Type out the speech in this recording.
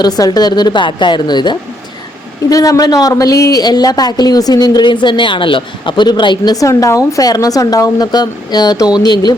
Result തരുന്നൊരു പാക്കായിരുന്നു ഇത്. ഇതിൽ നമ്മൾ നോർമലി എല്ലാ പാക്കിലും യൂസ് ചെയ്യുന്ന ഇൻഗ്രീഡിയൻസ് തന്നെയാണല്ലോ. അപ്പോൾ ഒരു ബ്രൈറ്റ്നെസ് ഉണ്ടാവും, ഫെയർനെസ് ഉണ്ടാവും എന്നൊക്കെ തോന്നിയെങ്കിലും.